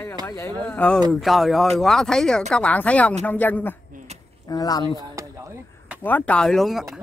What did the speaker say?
Ừ, trời ơi, quá thấy các bạn thấy không, nông dân làm quá trời luôn á.